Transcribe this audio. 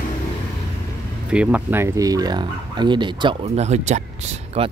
Phía mặt này thì anh ấy để chậu nó hơi chặt. Các bạn.